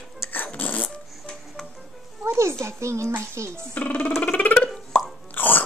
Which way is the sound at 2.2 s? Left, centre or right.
Right.